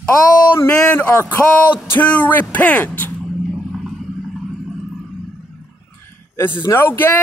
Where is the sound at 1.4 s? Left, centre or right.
Centre.